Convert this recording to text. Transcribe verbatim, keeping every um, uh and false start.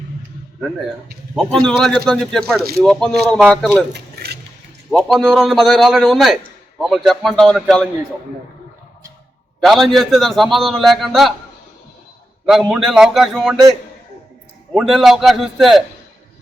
రండి. ఒప్పంద వివరాలు చెప్తానని చెప్పి చెప్పాడు. నీ ఒప్పంద వివరాలు మాకు అక్కర్లేదు, ఒప్పంద వివరాలు మా దగ్గర ఆల్రెడీ ఉన్నాయి, మమ్మల్ని చెప్పమంటామని ఛాలెంజ్ చేశాం. ఛాలెంజ్ చేస్తే దాని సమాధానం లేకుండా నాకు మూడేళ్ళు అవకాశం ఇవ్వండి, మూడేళ్ళు అవకాశం ఇస్తే.